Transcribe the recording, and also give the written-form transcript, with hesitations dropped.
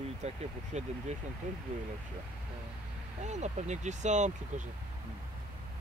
I takie po 70 też były lepsze. No pewnie gdzieś są, tylko że.